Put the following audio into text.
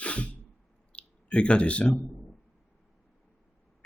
여기까지 있어요.